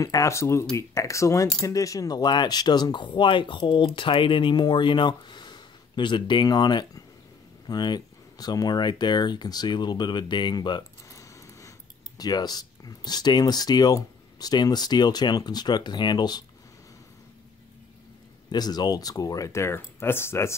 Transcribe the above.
Absolutely excellent condition. The latch doesn't quite hold tight anymore, you know. There's a ding on it, right? Somewhere right there. You can see a little bit of a ding, but just stainless steel channel constructed handles. This is old school right there. That's